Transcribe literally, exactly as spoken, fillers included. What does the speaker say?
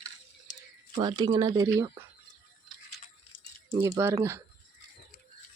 பார்த்தீங்கன்னா தெரியும். இங்கே பாருங்கள்.